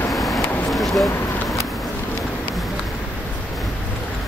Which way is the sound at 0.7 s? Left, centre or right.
Centre.